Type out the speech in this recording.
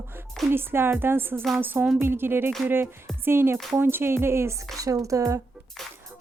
Kulislerden sızan son bilgilere göre Zeynep Bonçe ile el sıkışıldı.